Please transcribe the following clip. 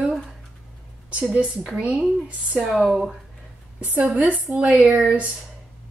To this green. So this layers.